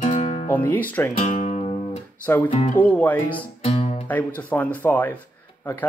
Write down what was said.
on the E string. So we're always able to find the 5. Okay.